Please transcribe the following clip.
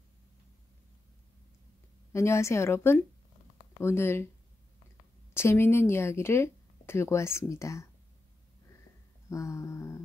안녕하세요, 여러분. 오늘 재미있는 이야기를 들고 왔습니다.